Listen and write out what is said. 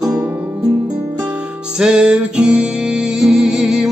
Sev ki.